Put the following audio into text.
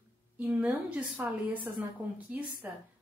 E não desfaleças na conquista.